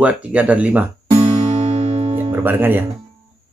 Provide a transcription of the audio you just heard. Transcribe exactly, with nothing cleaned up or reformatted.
tiga, dan lima. Ya, berbarengan ya.